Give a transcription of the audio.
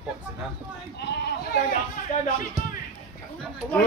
Box it now. Stand up, stand up.